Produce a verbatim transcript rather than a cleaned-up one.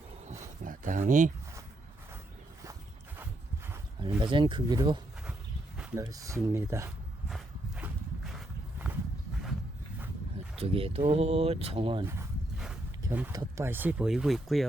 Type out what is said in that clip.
마당이 얼마전 크기로 넓습니다. 이쪽에도 정원 겸 텃밭이 보이고 있고요.